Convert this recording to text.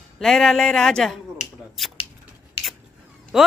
लहरा लहरा आजा।